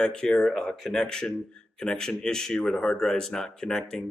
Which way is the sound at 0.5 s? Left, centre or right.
Centre.